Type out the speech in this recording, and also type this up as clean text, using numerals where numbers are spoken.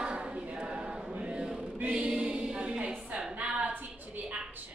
Here will be. Okay, so now I'll teach you the action.